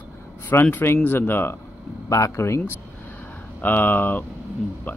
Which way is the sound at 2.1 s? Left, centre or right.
Left.